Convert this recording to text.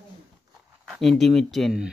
Intimate train.